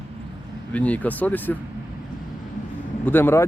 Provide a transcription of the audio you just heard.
Лінійка Солісів. Будемо раді.